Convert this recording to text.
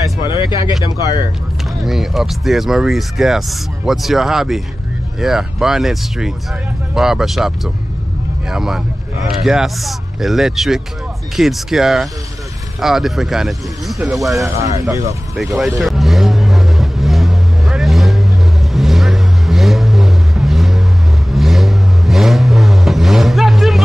Nice man, where you can get them car here? Me upstairs, Maurice Gas. What's your hobby? Yeah, Barnett Street, barber shop too. Yeah, man. Gas, electric, kids car, all different kind of things. All right, big up. Big up. Big up. Let him.